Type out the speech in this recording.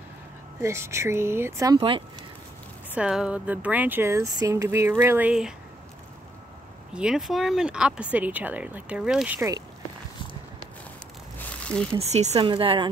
this tree at some point. So the branches seem to be really uniform and opposite each other, like they're really straight. And you can see some of that on